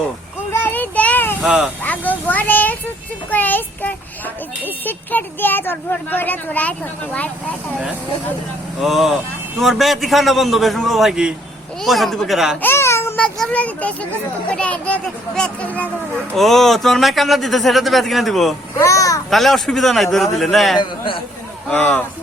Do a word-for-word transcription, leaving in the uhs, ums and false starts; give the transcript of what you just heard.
কুড়ালি দে। হ্যাঁ। আগো ঘরে চুপ চুপ করে সিট কাট দিয়ে তোর ভোট করে তোরাই তোর। ও, তোমার বেতি খানা বন্ধ বেশ ভাই, কি পয়সা দিব কেরা? এ আমার কামলা দিতে এসে কষ্ট করে দে বেত কিনা দেবো না। ও, তোমার মা কামলা দিতেছে, সেটাতে বেত কিনে দিব। হ্যাঁ। তাহলে অসুবিধা নাই, ধরে দিলে না। ও।